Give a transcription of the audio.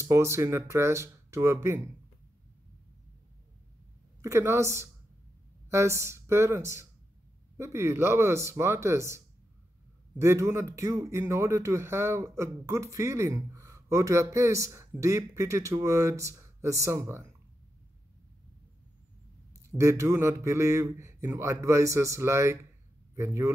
Disposing a trash to a bin. You can ask as parents, maybe lovers, martyrs, they do not give in order to have a good feeling or to appease deep pity towards someone. They do not believe in advices like, when you